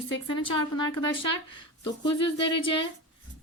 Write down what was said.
180'e çarpın arkadaşlar. 900 derece.